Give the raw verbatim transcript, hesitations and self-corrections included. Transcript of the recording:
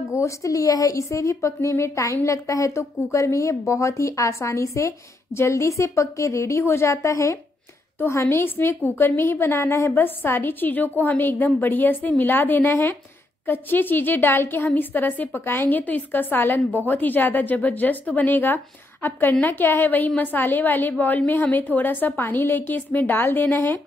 गोश्त लिया है, इसे भी पकने में टाइम लगता है, तो कुकर में ये बहुत ही आसानी से जल्दी से पक के रेडी हो जाता है। तो हमें इसमें कुकर में ही बनाना है। बस सारी चीज़ों को हमें एकदम बढ़िया से मिला देना है। कच्ची चीज़ें डाल के हम इस तरह से पकाएंगे तो इसका सालन बहुत ही ज़्यादा ज़बरदस्त बनेगा। अब करना क्या है, वही मसाले वाले बाउल में हमें थोड़ा सा पानी लेके इसमें डाल देना है।